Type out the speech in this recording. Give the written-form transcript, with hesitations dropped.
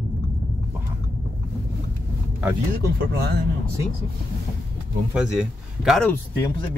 Avisa quando for pra lá, né, meu? Sim, sim. Vamos fazer. Cara, os tempos é bem.